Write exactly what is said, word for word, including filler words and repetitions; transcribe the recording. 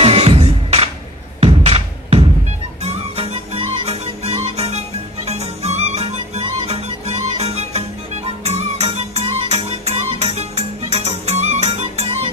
(no speech)